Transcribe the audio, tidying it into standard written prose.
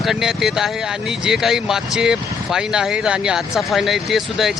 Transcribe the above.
करण्यात येत आहे आणि जे काही मागचे फाईन आहेत आणि आजचा फाईन आहे ते सुद्धा.